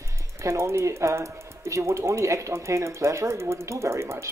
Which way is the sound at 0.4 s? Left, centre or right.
Right.